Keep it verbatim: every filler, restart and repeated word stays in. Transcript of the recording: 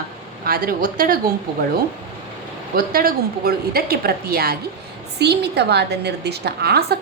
ಆದರೆ ಒತ್ತಡ ಗುಂಪುಗಳು ಒತ್ತಡ ಗುಂಪುಗಳು ಇದಕ್ಕೆ ಪ್ರತಿಯಾಗಿ ಸೀಮಿತವಾದ ನಿರ್ದಿಷ್ಟ ಆಸಕ್ತಿ.